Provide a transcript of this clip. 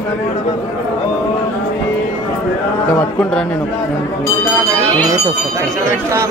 పట్టుకుంటారా? నేను వేసేస్తాను.